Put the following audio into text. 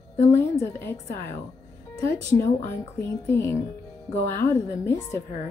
The lands of exile. Touch no unclean thing. Go out of the midst of her.